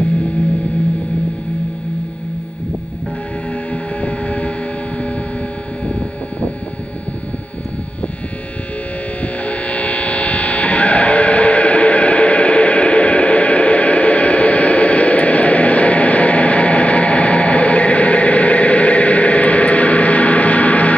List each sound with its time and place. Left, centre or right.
3.7 s music: left
9.2 s mains hum: left